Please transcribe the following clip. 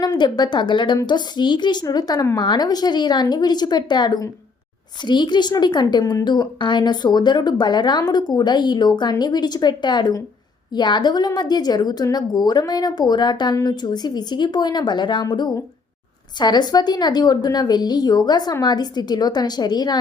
దెబ్బ తగలడంతో శ్రీకృష్ణుడు తన మానవ శరీరాన్ని విడిచిపెట్టాడు. శ్రీకృష్ణుడి కంటే ముందు ఆయన సోదరుడు బలరాముడు కూడా ఈ లోకాన్ని విడిచిపెట్టాడు. యాదవుల మధ్య జరుగుతున్న ఘోరమైన పోరాటాలను చూసి విసిగిపోయిన బలరాముడు సరస్వతి నది ఒడ్డున వెళ్ళి యోగా సమాధి స్థితిలో తన శరీరాన్ని.